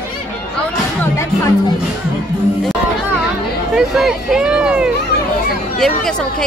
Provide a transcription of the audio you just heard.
I want to my bedside table. They're so cute. Yeah, we can get some cake.